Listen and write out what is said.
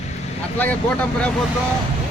అట్లాగే కూటమి ప్రభుత్వం.